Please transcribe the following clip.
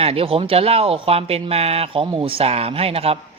เดี๋ยวผมจะเล่าความเป็นมาของหมู่ 3ให้นะครับ